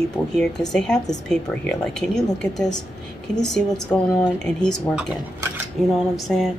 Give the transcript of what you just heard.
People here, because they have this paper here. Like, can you look at this? Can you see what's going on? And he's working. You know what I'm saying?